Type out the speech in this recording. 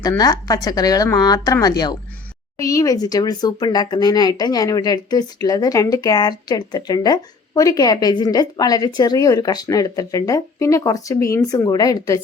കിട്ടുന്ന പച്ചക്കറികൾ മാത്രം മതിയാവും. ഈ വെജിറ്റബിൾ സൂപ്പ് ഉണ്ടാക്കുന്നതിനായിട്ട് ഞാനിവിടെ എടുത്തു വെച്ചിട്ടുള്ളത് 2 ക്യാരറ്റ് എടുത്തിട്ടുണ്ട്, ഒരു ക്യാബേജിന്റെ വളരെ ചെറിയൊരു കഷ്ണം എടുത്തിട്ടുണ്ട്, പിന്നെ കുറച്ച് ബീൻസും കൂടെ എടുത്തു.